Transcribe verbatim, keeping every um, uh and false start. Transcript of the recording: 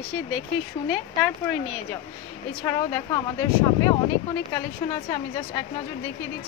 এসে দেখে শুনে তারপরে নিয়ে যাও। এছাড়াও দেখো আমাদের শপে অনেক অনেক কালেকশন আছে, আমি জাস্ট এক নজর দেখিয়ে দিচ্ছি।